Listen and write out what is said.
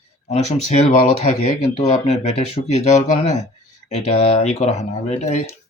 অনেক সময় সেল ভালো থাকে, কিন্তু আপনার ব্যাটারি শুকিয়ে যাওয়ার কারণে এটা ই করা হয় না। আর এটা।